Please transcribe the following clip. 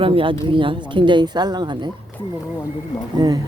바람이 아주 그냥 굉장히 쌀랑하네. 통로를 완전히 막고. 네.